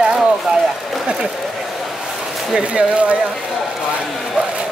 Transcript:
Oh, gaya. Ya, ya, ya.